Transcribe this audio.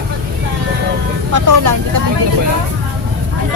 Patola, hindi ka bibili.